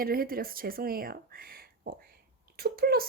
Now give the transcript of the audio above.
해드려서 죄송해요. 2 플러스.